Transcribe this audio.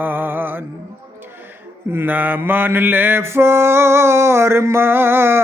না মানলে ফরমান।